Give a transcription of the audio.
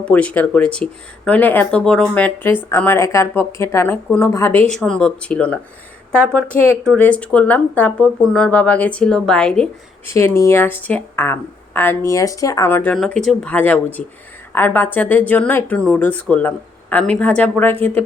পরিষ্কার করেছি, নইলে এত বড় ম্যাট্রেস আমার একার পক্ষে টানা কোনোভাবেই সম্ভব ছিল না। তারপর খেয়ে একটু রেস্ট করলাম। তারপর পূর্ণর বাবা গেছিলো বাইরে, সে নিয়ে আসছে আম আর নিয়ে আসছে আমার জন্য কিছু ভাজাভুজি, আর বাচ্চাদের জন্য একটু নুডলস করলাম। আমি ভাজা পোড়া খেতে।